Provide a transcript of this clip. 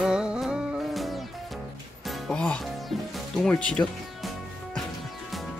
와, 똥을 지렸.